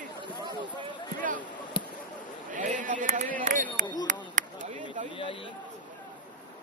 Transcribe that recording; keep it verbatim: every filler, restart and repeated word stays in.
Está bien, está bien, está bien. Está bien, está bien. Ahí.